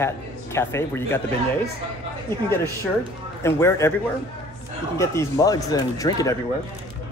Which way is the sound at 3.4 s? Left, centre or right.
Centre.